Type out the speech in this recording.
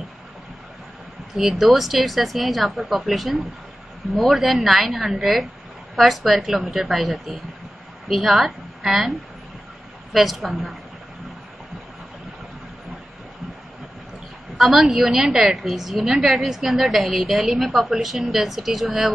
तो ये दो स्टेट्स ऐसे हैं जहाँ पर population more than 900 पर स्क्वायर किलोमीटर पाई जाती है, Bihar and West Bengal. Among union territories, union territories के अंदर दिल्ली में पॉपुलेशन डेंसिटी जो है।